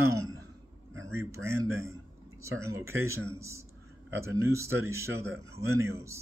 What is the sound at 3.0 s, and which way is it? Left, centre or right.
Speech, centre.